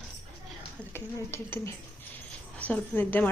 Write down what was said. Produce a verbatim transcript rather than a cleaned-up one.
ಅದಕ್ಕೆ ಹೆಚ್ಚಿರ್ತೀನಿ, ಸ್ವಲ್ಪ ನಿದ್ದೆ.